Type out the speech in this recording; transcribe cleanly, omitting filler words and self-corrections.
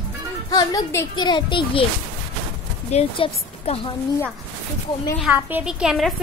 हम लोग देखते रहते ये दिलचस्प कहानियाँ। देखो मैं यहाँ पे अभी कैमरा।